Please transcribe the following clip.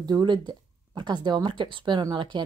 Dowladda markaas dee waa markii cusbeenoo nala keenay.